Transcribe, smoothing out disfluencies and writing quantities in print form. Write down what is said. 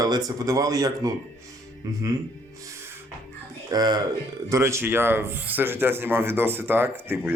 Але це подавали як, ну. Угу. До речі, я все життя знімав відоси так, типу.